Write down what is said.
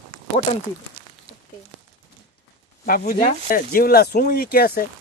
Cotton seed. બાપુજી. જીવલા શું ઈ કે છે?